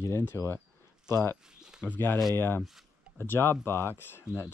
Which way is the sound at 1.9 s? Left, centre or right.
Left.